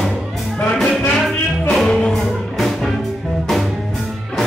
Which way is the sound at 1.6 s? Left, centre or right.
Centre.